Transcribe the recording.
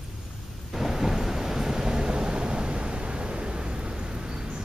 (no speech)